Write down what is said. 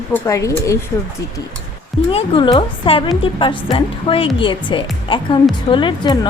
উপকারী এই সবজিটি। ঝিঙেগুলো 70% হয়ে গিয়েছে। এখন ঝোলের জন্য।